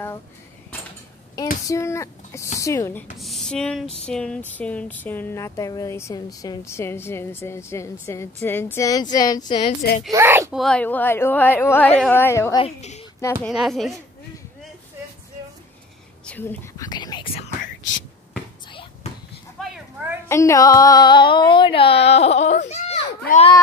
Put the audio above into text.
And soon, soon, soon, soon, soon, soon, not that really soon, soon, soon, soon, soon, soon, soon, soon, soon, soon, soon. What? Nothing, nothing. Soon, I'm gonna make some merch. So yeah. I bought your merch. No, no, no.